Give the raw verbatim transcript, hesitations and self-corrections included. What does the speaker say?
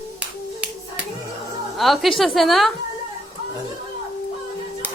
Alkışla Sena.